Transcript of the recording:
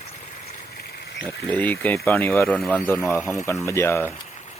એટલે એ કંઈ પાણી વારવાનો વાંધો ન આવે, અમુક મજા આવે.